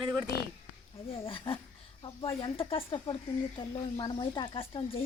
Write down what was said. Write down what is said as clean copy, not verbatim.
అదే కదా. అబ్బా ఎంత కష్టపడుతుంది తల్లు, మనమైతే ఆ కష్టం.